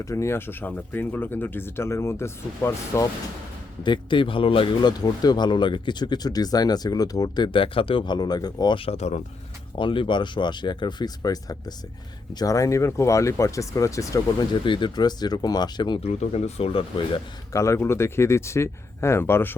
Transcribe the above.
একটু নিয়ে আসো সামনে। প্রিন্টগুলো কিন্তু ডিজিটালের মধ্যে সুপার সফট, দেখতেই ভালো লাগে, এগুলো ধরতেও ভালো লাগে। কিছু কিছু ডিজাইন আছে এগুলো ধরতে দেখাতেও ভালো লাগে, অসাধারণ। অনলি 1280, একেবারে ফিক্সড প্রাইস থাকতেছে। যারাই নেবেন খুব আর্লি পারচেস করার চেষ্টা করবেন, যেহেতু ঈদের ড্রেস যেরকম আসে এবং দ্রুত কিন্তু সোল্ড আউট হয়ে যায়। কালারগুলো দেখিয়ে দিচ্ছি। হ্যাঁ, 1200।